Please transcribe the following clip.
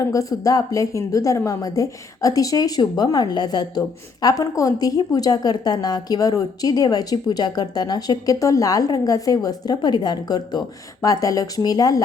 रंगसुद्धा आपल्या हिंदू धर्मामध्ये अतिशय शुभ मानला जातो. आपण कोणतीही पूजा करताना किंवा रोजची देवाची पूजा करताना शक्यतो लाल रंगाचे वस्त्र परिधान करतो. माता लक्ष्मीला.